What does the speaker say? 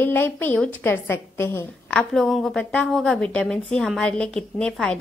Life में use कर सकते हैं। आप लोगों को पता होगा विटामिन सी हमारे लिए कितने फायदे।